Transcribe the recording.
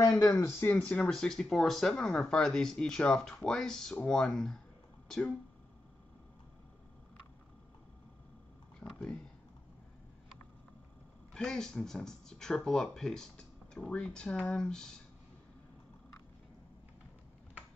Random CNC number 6407. I'm going to fire these each off twice. 1, 2. Copy. Paste, and since it's a triple up, paste 3 times.